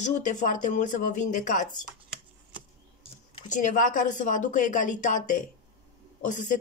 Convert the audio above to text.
Ajute foarte mult să vă vindecați. Cu cineva care o să vă aducă egalitate. O să se